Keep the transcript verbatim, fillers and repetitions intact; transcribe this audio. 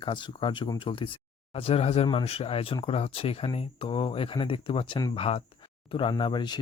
কাজ কার্যক্রম চলতেছে। হাজার হাজার মানুষের আয়োজন করা হচ্ছে এখানে। তো এখানে দেখতে পাচ্ছেন ভাত, তো রান্নাবাড়ি।